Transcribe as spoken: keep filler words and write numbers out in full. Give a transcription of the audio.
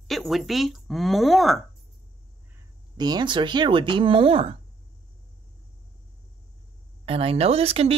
It would be more. The answer here would be more. And I know this can be